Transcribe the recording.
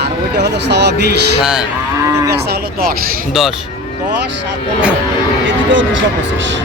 আর ওইটা হলো 20.25। হ্যাঁ। ওইটা বেচা হলো 10। 10। 10 আর 15, এই দুটো 225।